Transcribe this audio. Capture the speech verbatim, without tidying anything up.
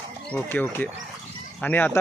Okay okay. आणि आता.